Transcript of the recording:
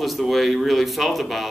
Was the way he really felt about.